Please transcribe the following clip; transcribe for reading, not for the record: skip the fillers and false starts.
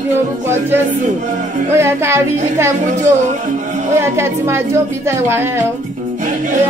Ní orúkọ Jésù, ó yẹ ká rí yín ká ẹ mú jó o. Ó yẹ ká ẹ ti máa jó bí tẹ́ wà yẹn o. Ó yẹ.